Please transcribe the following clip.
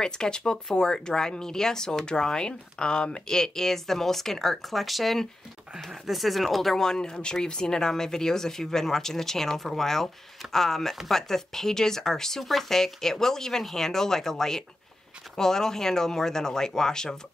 Sketchbook for dry media, so drawing. It is the Moleskine Art Collection. This is an older one. I'm sure you've seen it on my videos if you've been watching the channel for a while. But the pages are super thick. It will even handle like a light, well, it'll handle more than a light wash of